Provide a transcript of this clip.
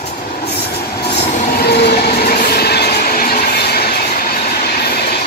(no speech)